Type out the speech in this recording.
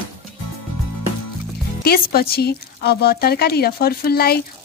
त्यसपछि अब तरकारी र फलफुललाई।